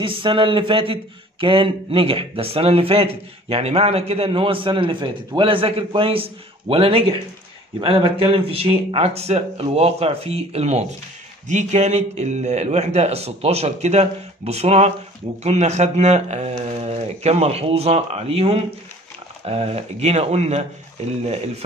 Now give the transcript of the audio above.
السنة اللي فاتت كان نجح، ده السنة اللي فاتت، يعني معنى كده ان هو السنة اللي فاتت ولا ذاكر كويس ولا نجح. يبقى أنا بتكلم في شيء عكس الواقع في الماضي. دي كانت الوحدة ال 16 كده بسرعة، وكنا خدنا كم ملحوظة عليهم. جينا قلنا.